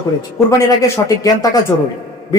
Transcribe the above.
করেছি। কুরবানির আগে সঠিক জ্ঞান থাকা জরুরি।